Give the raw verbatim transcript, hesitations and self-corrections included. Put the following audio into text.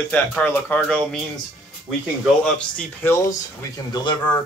With that Carla Cargo means we can go up steep hills, we can deliver.